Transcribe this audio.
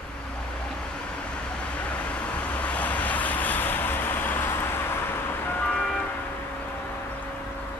(no speech)